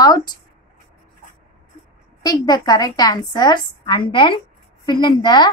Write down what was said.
Out, tick the correct answers and then fill in the